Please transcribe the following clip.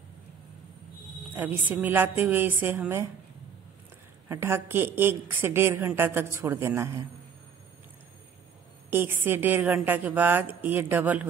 अब इसे मिलाते हुए इसे हमें ढक के 1 से 1.5 घंटा तक छोड़ देना है। 1 से 1.5 घंटा के बाद ये डबल हो।